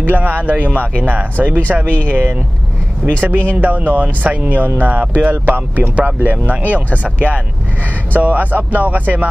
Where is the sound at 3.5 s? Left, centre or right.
Right.